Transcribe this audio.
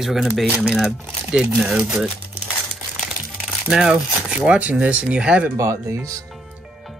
Were going to be. I mean, I did know, but now, if you're watching this and you haven't bought these,